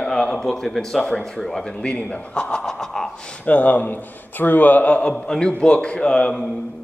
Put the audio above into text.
A book they've been suffering through. I've been leading them through a new book.